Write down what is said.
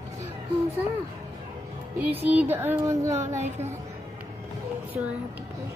How's that? You see, the other one's not like that. So I have to push.